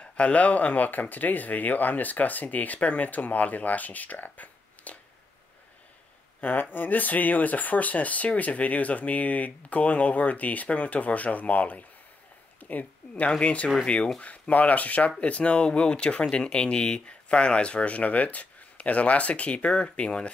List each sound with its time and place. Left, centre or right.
0.0 s speech: left
6.4 s speech: left
12.5 s a sound: left
13.1 s speech: left